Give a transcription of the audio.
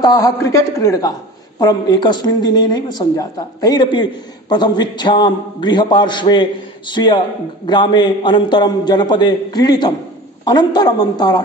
Cricket क्रीडकाः, परम् एकस्मिन् दिने नैव सञ्जाता। तैरपि प्रथमं वीथ्यां गृहपार्श्वे स्वीय ग्रामे अनन्तरं जनपदे क्रीडितम्, अनन्तरम्।